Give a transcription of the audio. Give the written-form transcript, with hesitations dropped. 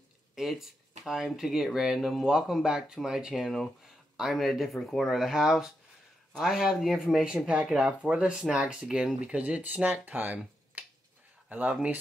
It's time to get random. Welcome back to my channel. I'm in a different corner of the house. I have the information packet out for the snacks again because it's snack time. I love me.